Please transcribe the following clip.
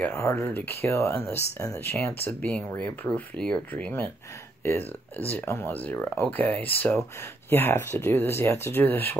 Get harder to kill, and the chance of being reapproved for your treatment is almost zero. Okay, so you have to do this. You have to do this.